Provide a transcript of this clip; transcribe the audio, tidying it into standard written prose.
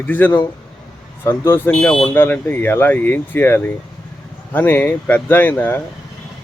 Citizen సంతోషంగా ఉండాలంటే ఎలా, ఏం చేయాలి అని పెద్ద ఆయన.